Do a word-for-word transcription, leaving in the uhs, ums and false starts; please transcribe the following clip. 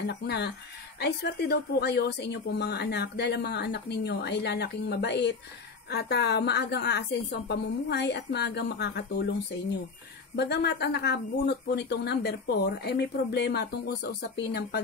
Anak na, ay swerte daw po kayo sa inyo pong mga anak dahil ang mga anak ninyo ay lalaking mabait at uh, maagang aasenso ang pamumuhay at maagang makakatulong sa inyo. Bagamat ang nakabunot po nitong number four ay may problema tungkol sa usapin ng pag